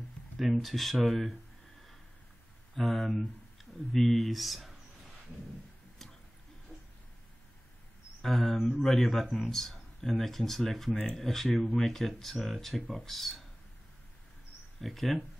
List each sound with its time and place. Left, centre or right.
0.4 s speech: centre
2.7 s speech: centre
8.2 s speech: centre
14.8 s speech: centre